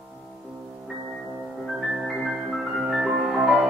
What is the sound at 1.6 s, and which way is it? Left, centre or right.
Music, centre.